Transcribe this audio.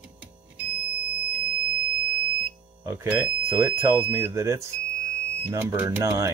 Okay, so it tells me that it's number 9.